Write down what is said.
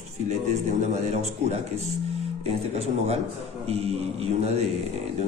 Filetes de una madera oscura, que es en este caso nogal, y una de